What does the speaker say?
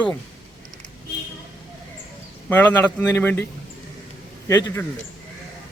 മേള നടത്തുന്നതിന് വേണ്ടി ഏറ്റിട്ടുണ്ട്.